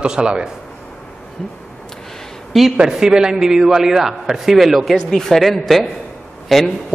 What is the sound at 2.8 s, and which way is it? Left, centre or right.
A man's voice, centre.